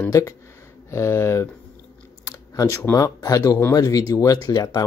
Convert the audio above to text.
عندك. هانتوما هادو هما الفيديوهات اللي عطاو.